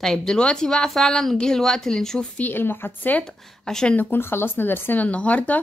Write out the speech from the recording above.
طيب، دلوقتي بقى فعلا جه الوقت اللي نشوف فيه المحادثات عشان نكون خلصنا درسنا النهاردة.